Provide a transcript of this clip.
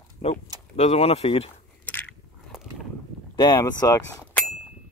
Nope, doesn't want to feed. Damn, it sucks.